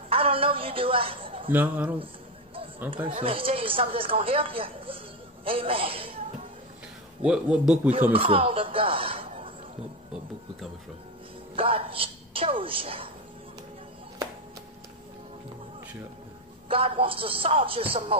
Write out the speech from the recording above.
I don't know you, do I? No, I don't think so. Let me tell you something that's going to help you. Amen. What book we coming from? Called of God. What book we coming from? God chose you. Chapter. God wants to salt you some more.